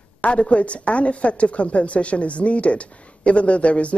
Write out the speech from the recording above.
Adequate and effective compensation is needed, even though there is no